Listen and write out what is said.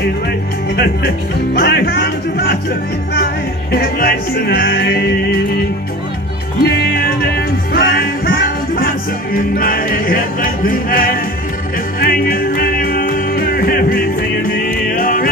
Light. 5 pounds of possum in my headlights tonight. Yeah, there's 5 pounds of possum in my headlight tonight. If I could run you over, everything would be alright.